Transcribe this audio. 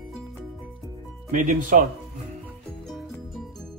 Medium salt.